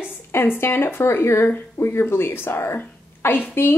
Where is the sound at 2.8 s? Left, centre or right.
Left.